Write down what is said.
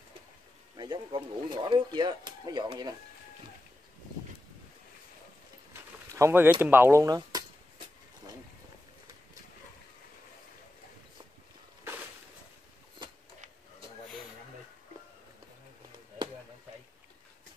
Này giống cơm nguội nhỏ nước vậy á, mới dọn vậy nè. Không phải rễ chùm bầu luôn nữa. Qua đường ngâm đi.